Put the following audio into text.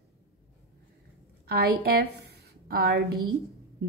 IFRD.